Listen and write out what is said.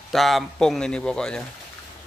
Tampung ini pokoknya.